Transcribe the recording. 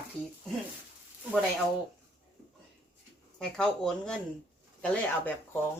ที่บ่ได้เอา ให้เขาโอนเงิน ก็เลยเอาแบบของ